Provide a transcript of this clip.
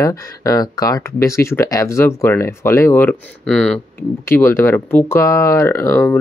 কাঠ বেশ কিছুটা অ্যাবজর্ব করে নেয়, ফলে ওর কী বলতে পারো পোকার।